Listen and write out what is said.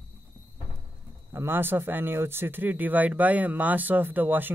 Mass of NaOHC3 divide by mass of the washing.